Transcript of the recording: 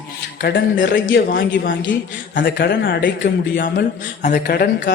கடன் நிறைய வாங்கி வாங்கி அந்த கடனை அடைக்க முடியாமல் அந்த கடன்.